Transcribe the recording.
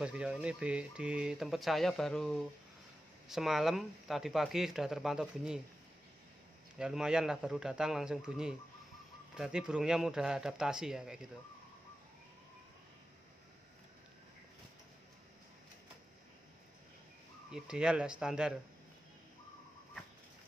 Bosku ya. Ini di tempat saya baru semalam, tadi pagi sudah terpantau bunyi. Ya lumayan lah, baru datang langsung bunyi. Berarti burungnya mudah adaptasi ya kayak gitu. Ideal ya, standar.